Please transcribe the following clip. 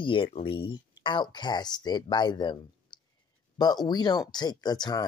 Immediately outcasted by them. But we don't take the time.